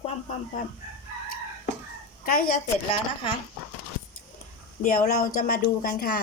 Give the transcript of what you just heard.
ความความความ ใกล้จะเสร็จแล้วนะคะ เดี๋ยวเราจะมาดูกันค่ะ